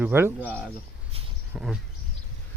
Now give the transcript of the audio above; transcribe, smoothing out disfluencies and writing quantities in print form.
ભાડું. જો આ જો.